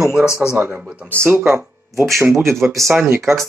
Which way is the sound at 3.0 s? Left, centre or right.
Right.